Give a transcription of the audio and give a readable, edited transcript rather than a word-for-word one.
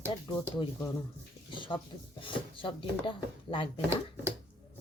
একটা ডো তৈরি করে নেবো। সব ডিমটা লাগবে না।